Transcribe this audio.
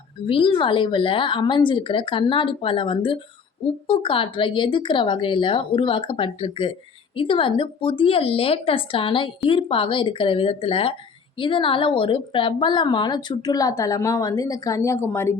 Will வளைவில் அமைஞ்சிருக்கிற கண்ணாடி பாலம் வந்து உப்பு காற்றை எதிர்க்கிற வகையில் உருவாக்கப்பட்டிருக்கு. இது வந்து புதிய லேட்டஸ்ட்டான ஈர்ப்பாக இருக்கிற விதத்தில் இதனால் ஒரு பிரபலமான சுற்றுலாத்தலமாக வந்து இந்த கன்னியாகுமரி.